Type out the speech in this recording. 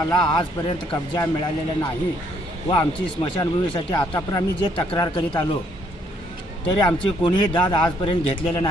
मला आजपर्यंत कब्जा मिळालेला नाही व आमची स्मशानभूमीसाठी आतापर्यंत आम्ही जे तक्रार करीत आलो तरी आमची कोणीही दाद आजपर्यंत घेतलेलं नाही.